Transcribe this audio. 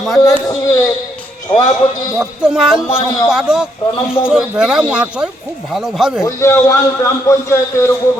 আমাদের বর্তমান সম্পাদক ঈশ্বর বেরা মহাশয় খুব ভালোভাবে হলদিয়া 1 গ্রাম পঞ্চায়েতের।